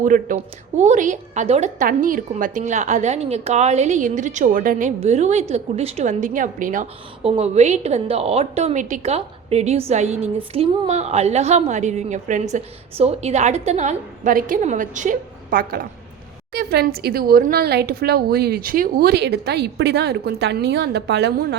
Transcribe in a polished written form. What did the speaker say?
ஊறட்டும். ஊறி அதோட தண்ணி இருக்கும் பார்த்தீங்களா, அதை நீங்கள் காலையில் எந்திரிச்ச உடனே வெறும் வயிற்றுல குடிச்சிட்டு வந்தீங்க அப்படின்னா உங்கள் வெயிட் வந்து ஆட்டோமேட்டிக்காக ரெடியூஸ் ஆகி நீங்கள் ஸ்லிம்மாக அழகாக மாறிடுவீங்க ஃப்ரெண்ட்ஸ். ஸோ இதை அடுத்த நாள் வரைக்கும் நம்ம வச்சு பார்க்கலாம். ஓகே ஃப்ரெண்ட்ஸ், இது ஒரு நாள் நைட்டு ஃபுல்லாக ஊறிடுச்சு. ஊறி எடுத்தால் இப்படி தான் இருக்கும். தண்ணியும் அந்த பழமும்.